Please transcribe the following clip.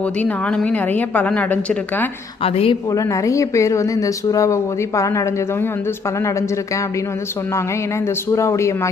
ஓதி நானுமே நிறைய பலன் அடைஞ்சிருக்கேன். அதே போல் நிறைய பேர் வந்து இந்த சூறாவை ஓதி பலன் அடைஞ்சதையும் வந்து பலன் அடைஞ்சிருக்கேன் அப்படின்னு வந்து சொன்னாங்க. ஏன்னா இந்த சூறாவுடைய